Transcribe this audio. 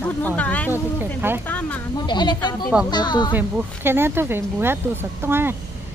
Pom nkawd tus Facebook, qhia neb tus Facebook thiab tus xov tooj.